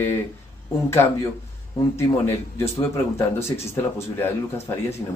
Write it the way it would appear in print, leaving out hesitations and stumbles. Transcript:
Un cambio, un timonel. Yo estuve preguntando si existe la posibilidad de Lucas Farías y no.